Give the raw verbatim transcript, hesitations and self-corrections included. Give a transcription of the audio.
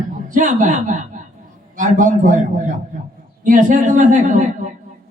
ક્યાં બા? બાર બામ છો. અહીંયા છે તમારે સાહેબ?